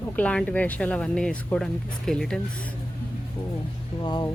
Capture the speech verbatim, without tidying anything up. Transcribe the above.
ఒకలాంటి వేషాలు అవన్నీ వేసుకోవడానికి స్కెలిటన్స్. ఓ వావ్.